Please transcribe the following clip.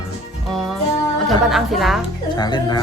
อ๋อแถวบ้านอ่างศิลา ช้างเล่นน้ำ